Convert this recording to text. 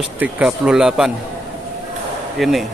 38 ini.